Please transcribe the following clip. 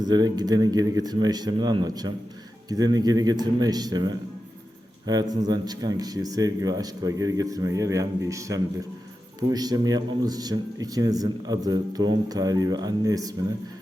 Sizlere gideni geri getirme işlemini anlatacağım. Gideni geri getirme işlemi hayatınızdan çıkan kişiyi sevgi ve aşkla geri getirmeye yarayan bir işlemdir. Bu işlemi yapmamız için ikinizin adı, doğum tarihi ve anne ismini